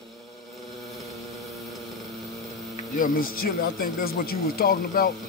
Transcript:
Yeah, Miss Chili, I think that's what you was talking about.